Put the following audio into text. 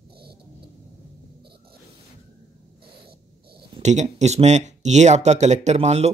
ठीक है, इसमें ये आपका कलेक्टर मान लो।